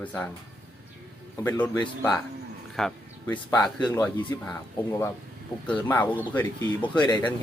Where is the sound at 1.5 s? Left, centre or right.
Centre.